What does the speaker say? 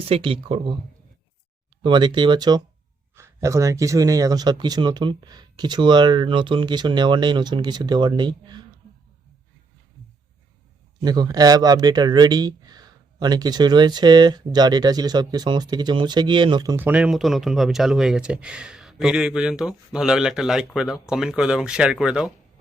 সে click করব। তোমরা দেখতেই পাচ্ছ এখন আর কিছুই নেই, এখন সব কিছু নতুন, কিছু আর নতুন কিছু নেওয়ার নেই, নতুন কিছু দেওয়ার নেই। দেখো অ্যাপ আপডেট আর রেডি, অনেক কিছুই রয়েছে, যা ডেটা ছিল সব কিছু সমস্ত কিছু মুছে গিয়ে নতুন ফোনের মতো নতুনভাবে চালু হয়ে গেছে। ভিডিও এই পর্যন্ত, ভালো লাগলে একটা লাইক করে দাও, কমেন্ট করে দাও এবং শেয়ার করে দাও।